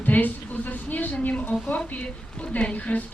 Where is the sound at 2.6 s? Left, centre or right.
Left.